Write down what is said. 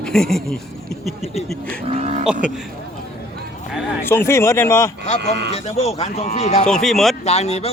โอ้ส่งฟรีเหมิดแม่นบ่ ครับผมเขตอำเภอขันส่งฟรีครับ ส่งฟรีเหมิด จากนี้ไป